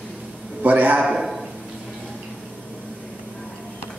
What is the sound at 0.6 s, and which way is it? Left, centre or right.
Speech, right.